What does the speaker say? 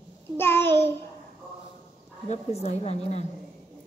Đây. Gấp cái giấy vào như nào?